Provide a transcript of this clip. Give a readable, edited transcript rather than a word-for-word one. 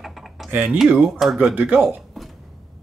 And you are good to go.